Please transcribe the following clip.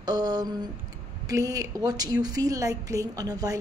play what you feel like playing on a violin.